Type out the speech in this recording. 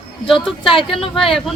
যৌতুক চাই কেন ভাই এখন?